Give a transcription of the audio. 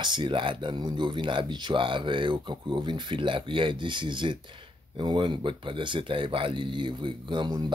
Pase ladan, moun yo vin abitye avè yo, kankou yo vin feel like, yeah, this is it. You know, but pandan se tan e pa li li ye vre, granmoun.